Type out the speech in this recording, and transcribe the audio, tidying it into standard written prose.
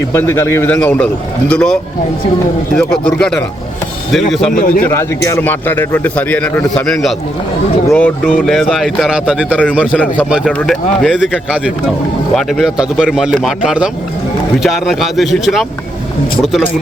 ఇబ్బంది కలిగే విధంగా ఉండదు. ఇందులో ఇది ఒక దుర్ఘటన. దీనికి సంబంధించి రాజకీయాలు మాట్లాడేటువంటి సరి అయినటువంటి సమయం కాదు. రోడ్డు లేదా ఇతర తదితర విమర్శలకు సంబంధించినటువంటి వేదిక కాదు ఇది. వాటి మీద తదుపరి మళ్ళీ మాట్లాడదాం. విచారణకు ఆదేశించినాం. మృతులకు.